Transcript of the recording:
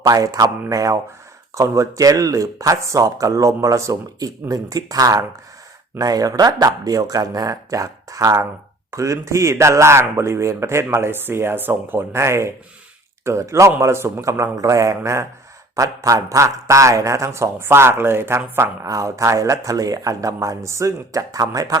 ไปทำแนว convergence หรือพัดสอบกับลมมรสุมอีกหนึ่งทิศทาง ในระดับเดียวกันนะฮะจากทางพื้นที่ด้านล่างบริเวณประเทศมาเลเซียส่งผลให้ เกิดร่องมรสุมกำลังแรงนะฮะพัดผ่านภาคใต้นะทั้งสองฟากเลยทั้งฝั่งอ่าวไทยและทะเลอันดามัน ซึ่งจะทำให้ภาค